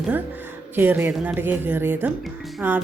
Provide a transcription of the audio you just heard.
കീറിയത്, നടുകെ കീറിയതും.